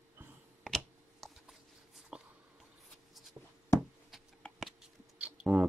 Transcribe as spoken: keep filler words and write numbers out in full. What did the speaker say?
어,